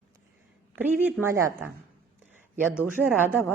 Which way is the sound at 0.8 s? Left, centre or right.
Centre.